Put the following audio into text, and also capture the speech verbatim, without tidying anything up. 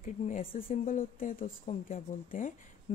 में ऐसे सिंबल होते हैं तो उसको हम क्या बोलते हैं?